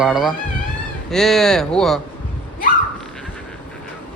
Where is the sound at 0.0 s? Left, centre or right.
Centre.